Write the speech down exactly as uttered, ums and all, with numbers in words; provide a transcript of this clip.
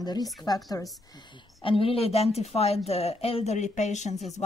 The risk factors, and we really identified the elderly patients as one.